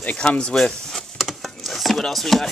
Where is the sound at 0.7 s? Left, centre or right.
Centre.